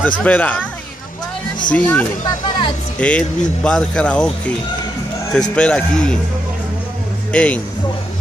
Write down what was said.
Te espera. Sí, Elvis Bar Karaoke te espera aquí en